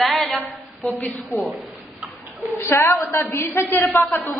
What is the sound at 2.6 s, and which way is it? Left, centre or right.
A woman's voice, left.